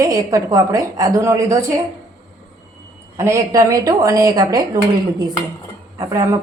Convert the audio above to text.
એક કટકો આપણે આદુનો લીધો છે અને એક ટમેટું અને એક આપણે ડુંગળી લીધી છે. આપણે આમાં.